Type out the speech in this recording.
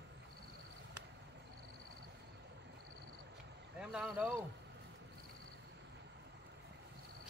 Em đang ở đâu?